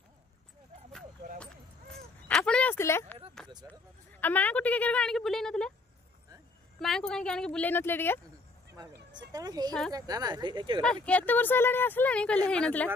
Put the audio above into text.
ଆପଣ ବି ଆସିଥିଲେ? ଆଉ ମାଆଙ୍କୁ ଟିକେ କେବେ ଆଣିକି ବୁଲେଇ ନଥିଲେ? ମାଆଙ୍କୁ କାହିଁକି ଆଣିକି ବୁଲେଇ ନଥିଲେ ଟିକେ? କେତେ ବର୍ଷ ହେଲାଣି ଆସିଲାଣି, କହିଲେ ହେଇନଥିଲା।